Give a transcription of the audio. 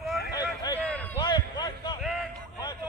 Hey, quiet, quiet, stop. Quiet.